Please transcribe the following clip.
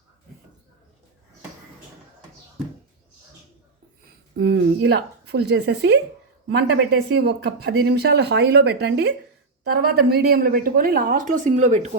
ఇలా ఫుల్ చేసేసి మంట పెట్టేసి ఒక 10 నిమిషాలు హైలో పెట్టండి. తర్వాత మీడియంలో పెట్టుకొని లాస్ట్లో సిమ్లో పెట్టుకోండి.